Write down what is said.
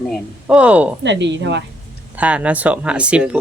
แน่น โอ้ น่าดีแท้ว่ะ ถ่านนะสอบ 50 พุ